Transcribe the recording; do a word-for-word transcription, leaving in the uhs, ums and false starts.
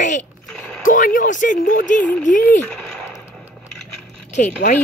Cade, why are you?